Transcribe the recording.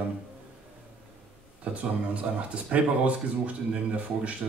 Dazu haben wir uns einfach das Paper rausgesucht, in dem der vorgestellt